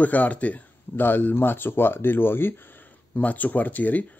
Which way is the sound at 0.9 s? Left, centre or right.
Left.